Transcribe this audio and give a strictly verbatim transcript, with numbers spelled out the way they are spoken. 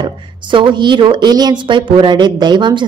So hero aliens పై పోరాడే దైవాంశ.